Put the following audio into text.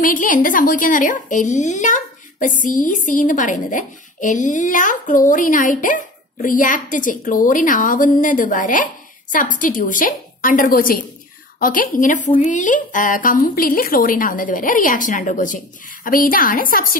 Ultimately എന്താ സംഭവിക്കാന്നറിയോ? എല്ലാം ഇപ്പൊ സി സി എന്ന് പറയുന്നത് എല്ലാം ക്ലോറിനായിട്ട് റിയാക്ട് ചെയ്യും. ക്ലോറിൻ ആവുന്നത് വരെ സബ്സ്റ്റിറ്റ്യൂഷൻ അണ്ടർഗോ ചെയ്യും. ഓക്കെ, ഇങ്ങനെ fully completely chlorine ആവുന്നത് വരെ റിയാക്ഷൻ അണ്ടർഗോ ചെയ്യും. അപ്പൊ ഇതാണ് സബ്സ്റ്റിറ്റ്യൂഷൻ.